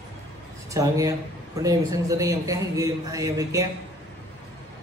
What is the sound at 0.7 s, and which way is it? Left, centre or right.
A man's voice, centre.